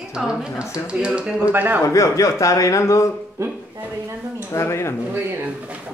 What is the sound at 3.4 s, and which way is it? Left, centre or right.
Speech, right.